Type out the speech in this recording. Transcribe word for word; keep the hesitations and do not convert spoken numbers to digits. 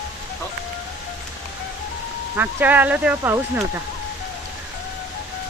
मागच्या वेळा आलो तेव्हा पाऊस नव्हता.